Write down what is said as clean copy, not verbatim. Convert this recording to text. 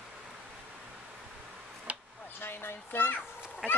What, 99 cents? I